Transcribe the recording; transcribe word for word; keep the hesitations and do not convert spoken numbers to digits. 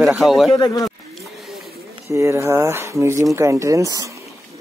रखा हुआ है। ये रहा म्यूजियम का एंट्रेंस।